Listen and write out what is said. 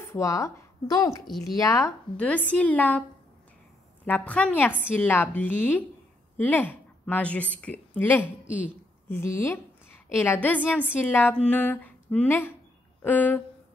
Fois, donc il y a deux syllabes. La première syllabe li, l majuscule, l, i, li, et la deuxième syllabe ne, n, e.